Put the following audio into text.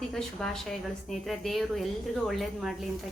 ಶುಭಾಶಯಗಳು ಸ್ನೇಹಿತರೆ. ದೇವರು ಎಲ್ರಿಗೂ ಒಳ್ಳೇದು ಮಾಡಲಿ ಅಂತ.